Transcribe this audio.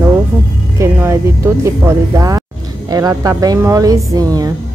Novo, porque não é de tudo que pode dar. Ela tá bem molezinha.